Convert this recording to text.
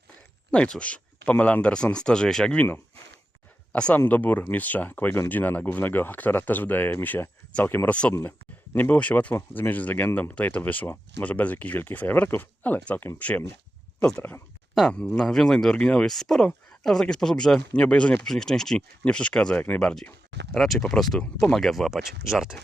No i cóż, Pamela Anderson starzeje się jak wino. A sam dobór mistrza Qui-Gon Jinna na głównego aktora też wydaje mi się całkiem rozsądny. Nie było się łatwo zmierzyć z legendą, tutaj to wyszło. Może bez jakichś wielkich fajerwerków, ale całkiem przyjemnie. Pozdrawiam. A, nawiązań do oryginału jest sporo, ale w taki sposób, że nieobejrzenie poprzednich części nie przeszkadza jak najbardziej. Raczej po prostu pomaga wyłapać żarty.